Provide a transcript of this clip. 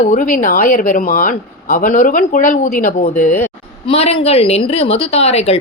உருவின் ஆயர் பெருமான் அவனொருவன் குழல் ஊதின போது மரங்கள் நின்று மதுதாரைகள்.